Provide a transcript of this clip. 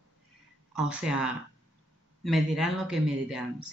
O sea, me dirán lo que me dirán.